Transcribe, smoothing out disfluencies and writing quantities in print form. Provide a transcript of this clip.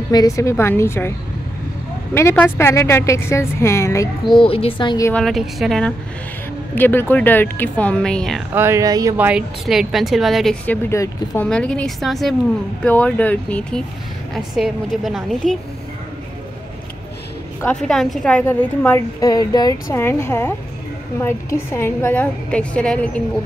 मेरे से भी बन नहीं जाए। मेरे पास पहले डर्ट टेक्सचर्स हैं, लाइक वो जिस तरह ये वाला टेक्सचर है ना, ये बिल्कुल डर्ट की फॉर्म में ही है, और ये white slate pencil वाला टेक्सचर भी डर्ट की फॉर्म में है, लेकिन इस तरह से प्योर डर्ट नहीं थी, ऐसे मुझे बनानी थी। काफ़ी टाइम से ट्राई कर रही थी। Mud dirt sand है, मड की सैंड वाला टेक्सचर है, लेकिन वो।